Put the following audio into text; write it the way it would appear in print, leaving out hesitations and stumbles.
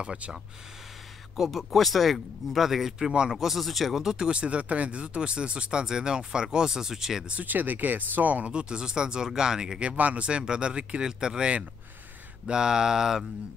Facciamo. Questo è in pratica il primo anno. Cosa succede con tutti questi trattamenti, tutte queste sostanze che andiamo a fare? Cosa succede? Succede che sono tutte sostanze organiche che vanno sempre ad arricchire il terreno, da